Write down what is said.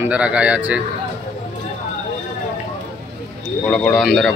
ଆନ୍ଧ୍ରା ଗାଈ ଅଛି, ବଡ଼ ବଡ଼ ଆନ୍ଧ୍ରା।